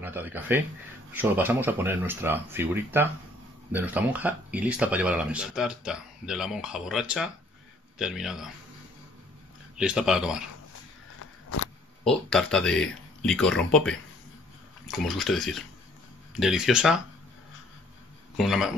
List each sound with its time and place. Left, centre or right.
0.0 s speech: centre
9.8 s speech: centre
11.1 s a sound: left
12.0 s speech: centre
18.4 s speech: centre